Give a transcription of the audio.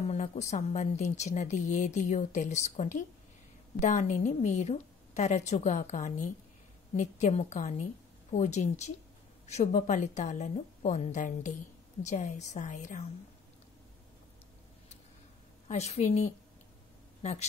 మునకు సంబంధించినది ఏదియో తెలుసుకొని దానిని మీరు తరచుగా కానీ నిత్యము కానీ పూజించి శుభ ఫలితాలను పొందండి. జై సాయిరామ్. అశ్విని నక్షత్రం.